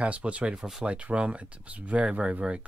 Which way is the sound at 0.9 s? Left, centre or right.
Right.